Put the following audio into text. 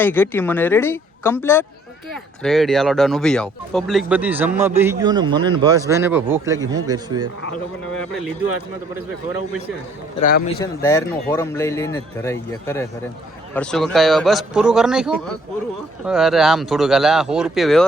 ઘટી મને ready, complete ready. હાલો done, ઊભી આવો. પબ્લિક બધી જમવા બેસી ગયું ને મને ને ભાવેશભાઈને પણ ભૂખ લાગી, શું કરશું યાર? આ લોકોને હવે આપણે લીધું હાથમાં તો પરેશભાઈ ખવડાવવું પડશે ને. રામી છે ને દાયરનું હોરમ લઈ લઈને જ ધરાઈ ગયા ખરેખર એમ. હર્ષો કાકા એવા બસ પૂરું કરી નાખ્યું. અરે આમ થોડુંક હાલે, આ 100 રૂપિયા વ્યવહાર.